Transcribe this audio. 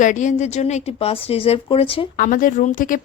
গার্ডিয়ানদের জন্য একটি বাস রিজার্ভ করেছে। আমাদের রুম থেকে।